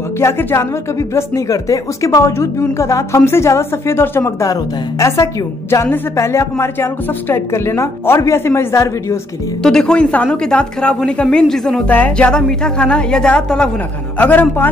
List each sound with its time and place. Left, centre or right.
0.2 s a woman's voice: left
4.2 s a woman's voice: left
9.6 s a woman's voice: centre
11.9 s a woman's voice: centre